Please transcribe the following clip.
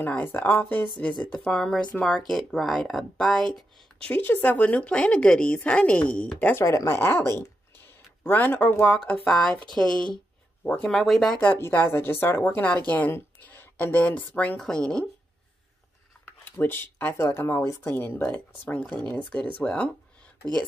Organize the office, visit the farmer's market, ride a bike, treat yourself with new planner goodies, honey. That's right up my alley. Run or walk a 5K. Working my way back up, you guys. I just started working out again. And then spring cleaning, which I feel like I'm always cleaning, but spring cleaning is good as well. We get